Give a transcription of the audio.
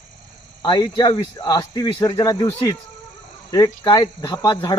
आईच्या अस्थि विसर्जना दिवशीच एक काय 10-5 झाडं.